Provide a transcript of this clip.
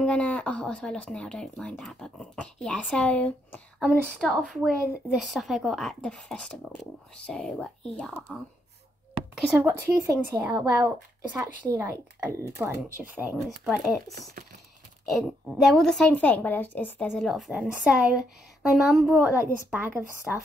I'm gonna, oh, also I lost a nail, don't mind that, but yeah, so I'm gonna start off with the stuff I got at the festival, so yeah. Okay, so I've got two things here. Well, it's actually like a bunch of things, but they're all the same thing, but there's a lot of them. So my mum brought like this bag of stuff.